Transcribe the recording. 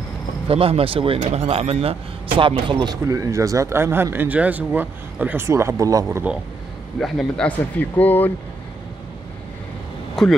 فمهما سوينا مهما عملنا صعب نخلص كل الإنجازات. أهم إنجاز هو الحصول على حب الله ورضاه، اللي إحنا بنتقاسم فيه كل.